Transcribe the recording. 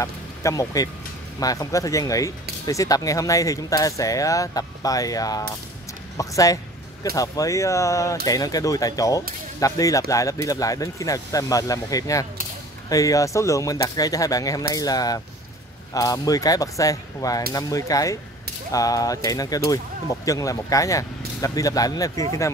Trong một hiệp mà không có thời gian nghỉ. Thì sẽ tập ngày hôm nay thì chúng ta sẽ tập bài bật xe kết hợp với chạy nâng cao đùi tại chỗ, lặp đi lặp lại, lặp đi lặp lại đến khi nào chúng ta mệt là một hiệp nha. Thì số lượng mình đặt ra cho hai bạn ngày hôm nay là 10 cái bật xe và 50 cái chạy nâng cao đùi, một chân là một cái nha. Lặp đi lặp lại đến khi nào.